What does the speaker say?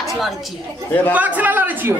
लड़ै छी। पक्ष ना लड़ै छियो।